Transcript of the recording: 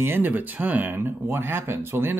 The end of a turn, what happens? Well, the end